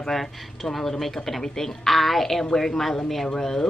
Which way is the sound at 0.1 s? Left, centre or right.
Centre.